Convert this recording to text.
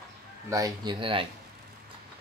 Đây như thế này.